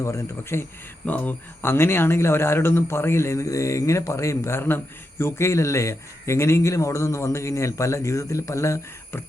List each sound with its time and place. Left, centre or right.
0.0 s speech: left
1.0 s speech: left